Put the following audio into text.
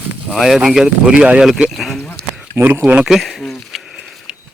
ஆயா திங்காது, பொரி ஆயாளுக்கு, முறுக்கு உனக்கு.